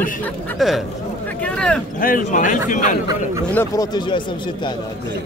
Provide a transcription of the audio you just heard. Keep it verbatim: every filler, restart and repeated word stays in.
إيه. هاي الماء، هاي ال femelle. هنا protéger عسى ماشي تاعنا.